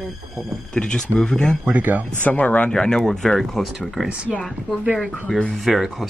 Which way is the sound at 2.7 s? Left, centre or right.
Centre.